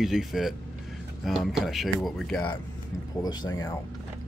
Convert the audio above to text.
EzFit. Kind of show you what we got and pull this thing out.